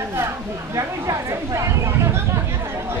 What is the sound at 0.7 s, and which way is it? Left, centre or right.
Speech, right.